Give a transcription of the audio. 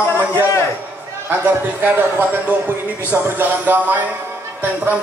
Menjaga agar Pilkada Kabupaten Dompu ini bisa berjalan damai, tentram.